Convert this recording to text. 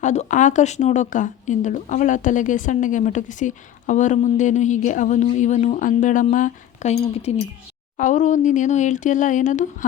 ಅದು ಆಕರ್ಷ್ ನೋಡೋಕ್ಕ ಎಂದಳು. ಅವಳ ತಲೆಗೆ ಸಣ್ಣಗೆ ಮಿಟುಕಿಸಿ, ಅವರ ಮುಂದೇನು ಹೀಗೆ ಅವನು ಇವನು ಅನ್ಬೇಡಮ್ಮ, ಕೈ ಮುಗಿತೀನಿ. ಅವರು ನೀನೇನೋ ಹೇಳ್ತೀಯಲ್ಲ, ಏನದು?